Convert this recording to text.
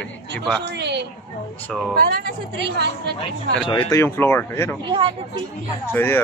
Iba. Sure eh. So, Parang nasa 300. So ito yung floor. Ayan oh. 350. So yeah.